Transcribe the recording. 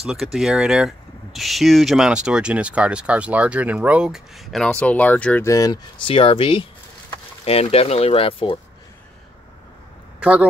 Look at the area there. Huge amount of storage in this car. This car's larger than Rogue and also larger than CR-V and definitely RAV4. Cargo.